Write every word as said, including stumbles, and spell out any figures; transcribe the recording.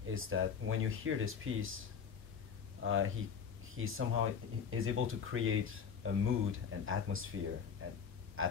Is that when you hear this piece, uh, he, he somehow is able to create a mood and atmosphere and.